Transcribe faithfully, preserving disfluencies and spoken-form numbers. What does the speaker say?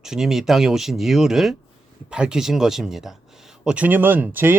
주님이 이 땅에 오신 이유를 밝히신 것입니다. 어, 주님은 죄인